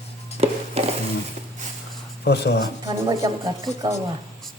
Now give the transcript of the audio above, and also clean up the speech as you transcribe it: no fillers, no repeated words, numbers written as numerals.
พศ พันบ่จำกัดคือเก่าว่ะ